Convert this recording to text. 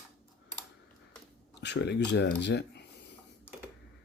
Şöyle güzelce.